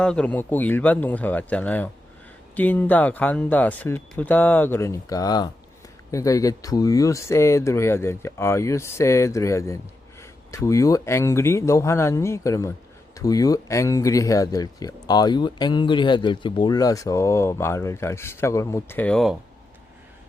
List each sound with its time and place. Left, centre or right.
0.0 s speech: centre